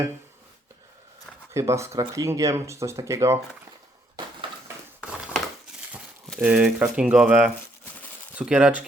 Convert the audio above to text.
Chyba z cracklingiem, czy coś takiego. Cracklingowe cukiereczki.